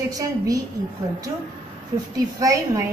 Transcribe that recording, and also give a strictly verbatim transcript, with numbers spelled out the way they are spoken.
Intersection B equal to fifty-five minus.